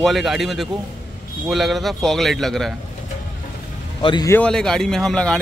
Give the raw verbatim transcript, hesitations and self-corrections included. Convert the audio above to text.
वो वाले गाड़ी में देखो वो लग रहा था फॉग लाइट लग रहा है, और ये वाले गाड़ी में हम लगाने।